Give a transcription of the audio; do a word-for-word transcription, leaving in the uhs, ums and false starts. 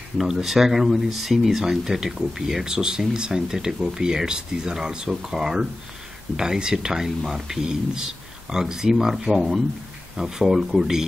Now the second one is semi-synthetic opiates. So semi-synthetic opiates, these are also called diacetylmorphines, oxymorphone, uh, pholcodine.